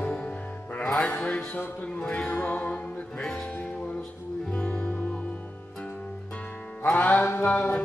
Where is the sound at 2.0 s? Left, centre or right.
Centre.